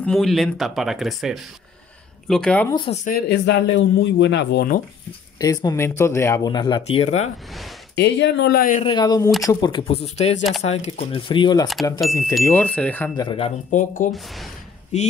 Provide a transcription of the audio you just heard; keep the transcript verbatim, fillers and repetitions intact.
Muy lenta para crecer. Lo que vamos a hacer es darle un muy buen abono. Es momento de abonar la tierra. Ella no la he regado mucho porque pues ustedes ya saben que con el frío las plantas de interior se dejan de regar un poco. Y